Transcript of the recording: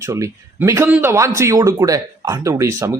சொல்லி மிகுந்த வாஞ்சையோடு கூட ஆண்டவருடைய சமூக.